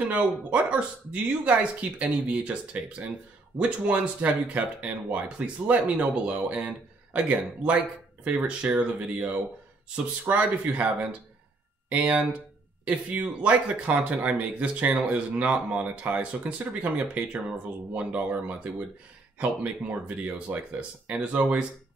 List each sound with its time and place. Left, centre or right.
0.5 s speech: right
12.8 s speech: right